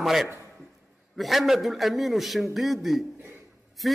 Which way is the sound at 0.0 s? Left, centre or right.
Centre.